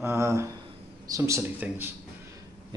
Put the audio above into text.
Some silly things.